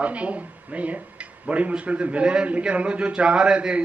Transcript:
आपको नहीं है, बड़ी मुश्किल से मिले हैं, लेकिन हम लोग जो चाह रहे थे।